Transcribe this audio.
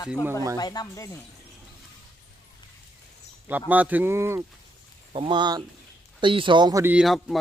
ศรีเมืองใหม่ ไปน้ำได้นี่ กลับมาถึง ประมาณ ตี 2พอดีนะครับมา